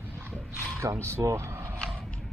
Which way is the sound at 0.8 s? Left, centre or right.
Right.